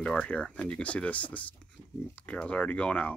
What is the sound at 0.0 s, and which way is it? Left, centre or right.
Speech, centre.